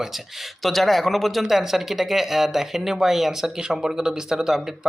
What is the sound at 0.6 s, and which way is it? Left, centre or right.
Speech, centre.